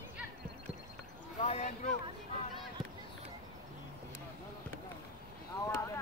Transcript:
Vai Andrew.